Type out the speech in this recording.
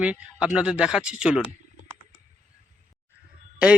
আমি আপনাদের দেখাচ্ছি, চলুন। এই।